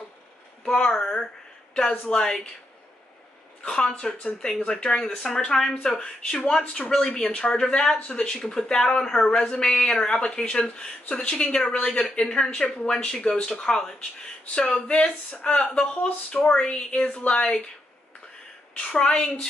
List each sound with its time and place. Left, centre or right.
0.8 s speech: centre
3.6 s speech: left
18.8 s speech: left